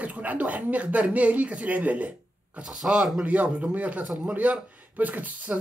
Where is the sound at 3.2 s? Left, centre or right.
Right.